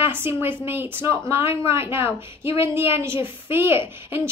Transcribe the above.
Messing with me. It's not mine right now. You're in the energy of fear. And